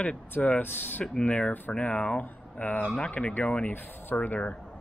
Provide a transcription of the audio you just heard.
Let it sitting there for now. I'm not going to go any further.